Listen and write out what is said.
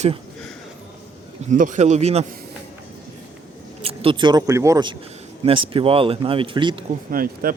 До Хеллоуіна. Тут цього року ліворуч не співали навіть влітку, навіть в тепло.